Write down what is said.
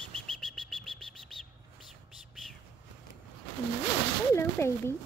Yeah, hello, baby.